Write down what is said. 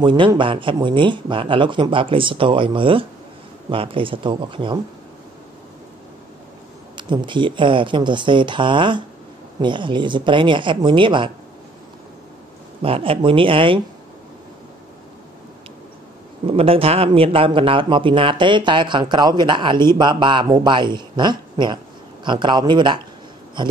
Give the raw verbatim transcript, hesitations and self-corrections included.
មួយហ្នឹងបាទ app មួយនេះបាទឥឡូវខ្ញុំបើក Play Store ឲ្យមើលបាទ Play Store របស់ខ្ញុំខ្ញុំខ្ញុំសរសេរថានេះ AliExpress នេះ app មួយនេះបាទបាទ app មួយនេះឯងមិនដឹងថាមានដើមកណើតមកពីណាទេតែខាងក្រោមវាដាក់ Alibaba Mobile ណានេះខាងក្រោមនេះវាដាក់។